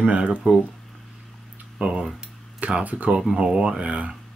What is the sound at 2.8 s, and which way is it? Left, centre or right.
Speech, right.